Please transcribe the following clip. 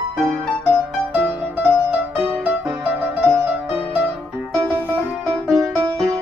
(no speech)